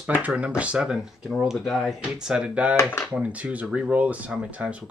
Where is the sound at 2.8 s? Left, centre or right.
Left.